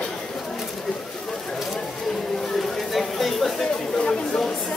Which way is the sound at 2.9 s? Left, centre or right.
Centre.